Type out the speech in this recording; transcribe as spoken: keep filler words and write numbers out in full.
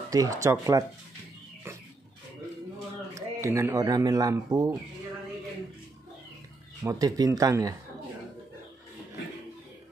Putih coklat dengan ornamen lampu motif bintang ya.